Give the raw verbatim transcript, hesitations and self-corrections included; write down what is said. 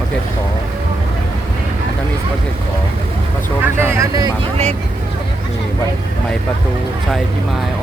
ประเภทขอ อันนี้ประเภทขอพระโชว์ เอาเลยเอาเลยหญิงเล็ก นี่วัดใหม่ประตูชัยพิมาย.